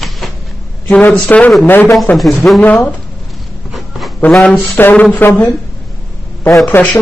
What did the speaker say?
Do you know the story of Naboth and his vineyard? The land stolen from him by oppression.